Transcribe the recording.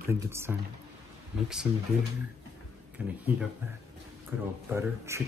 I think it's time to make some dinner. Gonna heat up that good old butter chicken.